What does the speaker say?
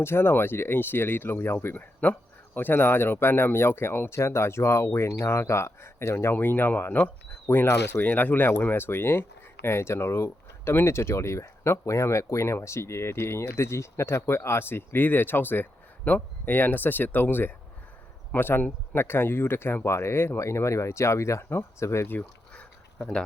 ချမ်းသာမှာရှိတဲ့အိမ်ရှယ်လေးတစ်လုံးရောက်ပြီမယ်နော်အောင်ချမ်းသာကကျွန်တော်ပန်းတန်းမရောက်ခင်အောင်ချမ်းသာရွာအဝင်နားကကျွန်တော်ညောင်မင်းနားမှာနော်ဝင်လာမယ်ဆိုရင်လာရှိုးလမ်းဝင်မယ်ဆိုရင်ကျွန်တော်တို့10မိနစ်ကျော်ကျော်လေးပဲနော်ဝင်ရမယ်ကွင်းထဲမှာရှိတယ်ဒီအိမ်အသစ်ကြီးနှစ်ထပ်ခွဲ RC 40 60နော်အိမ်က28 30မချာနှစ်ခန်းယူယူတစ်ခန်းပါတယ်ဒီမှာအိမ်နံပါတ်တွေပါတယ်ကြားပြီးသားနော်စပယ်ပြူဒါ။